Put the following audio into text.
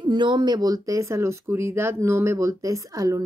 No me voltees a la oscuridad, no me voltees a lo